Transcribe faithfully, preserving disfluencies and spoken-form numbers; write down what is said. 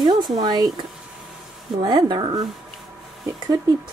Feels like leather. It could be.